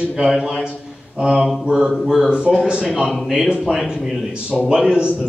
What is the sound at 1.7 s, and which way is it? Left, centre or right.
Mantra, centre.